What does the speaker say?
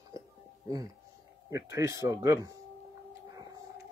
It tastes so good.